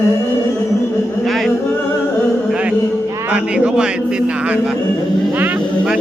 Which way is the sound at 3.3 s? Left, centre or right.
Centre.